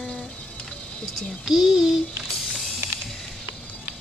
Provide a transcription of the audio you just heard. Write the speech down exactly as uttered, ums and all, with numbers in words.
Estoy aquí.